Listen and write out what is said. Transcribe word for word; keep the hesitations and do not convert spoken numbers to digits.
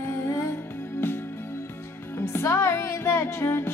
I'm sorry that you're